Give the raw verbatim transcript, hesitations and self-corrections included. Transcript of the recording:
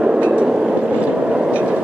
(no speech)